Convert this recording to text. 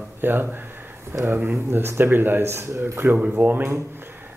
Yeah, stabilize global warming.